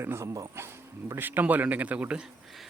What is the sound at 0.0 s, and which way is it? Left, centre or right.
Speech, right.